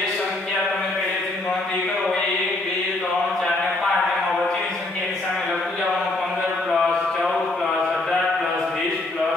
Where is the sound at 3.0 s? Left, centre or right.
Centre.